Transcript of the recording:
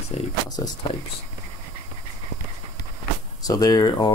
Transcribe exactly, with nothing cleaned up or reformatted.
Say process types. So there are.